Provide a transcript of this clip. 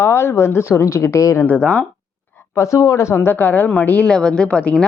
கால் வந்து சொரிஞ்சுக்கிட்டே இருந்துதான். பசுவோட சொந்தக்காரர் மடியில் வந்து பார்த்திங்கன்னா.